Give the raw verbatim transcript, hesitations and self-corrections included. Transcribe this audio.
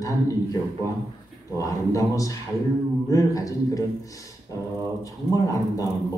인격과 또 아름다운 삶을 가진 그런 어, 정말 아름다운.